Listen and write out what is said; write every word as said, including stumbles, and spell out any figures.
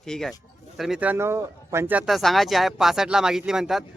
ठीक आहे. तर मित्रांनो, पंच्याहत्तर सांगायची आहे, पासष्टला मागितली म्हणतात.